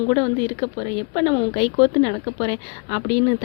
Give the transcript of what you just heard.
கூட வந்து இருக்க போகிறேன், எப்போ நம்ம உன் கை கோத்து நடக்க போகிறேன் அப்படின்னு.